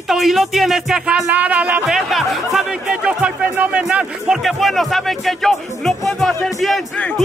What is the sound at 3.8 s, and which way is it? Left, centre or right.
Speech, centre.